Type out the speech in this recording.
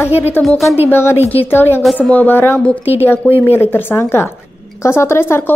Akhir ditemukan timbangan digital yang kesemua barang bukti diakui milik tersangka. Kasatres